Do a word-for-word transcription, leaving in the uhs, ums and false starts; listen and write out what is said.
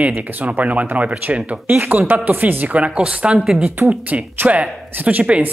Medi, che sono poi il novantanove per cento. Il contatto fisico è una costante di tutti, cioè se tu ci pensi,